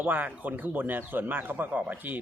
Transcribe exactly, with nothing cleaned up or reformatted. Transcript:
ราะว่าคนข้างบนเนี่ยส่วนมากเขาประกอบอาชีพ